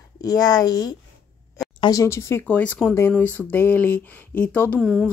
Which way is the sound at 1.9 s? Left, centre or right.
Left.